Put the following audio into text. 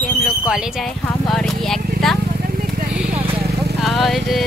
हम लोग कॉलेज आए, हम और ये एकता और।